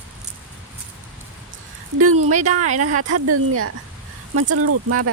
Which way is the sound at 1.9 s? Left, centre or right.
Right.